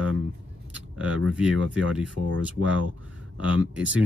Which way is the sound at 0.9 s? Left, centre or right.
Centre.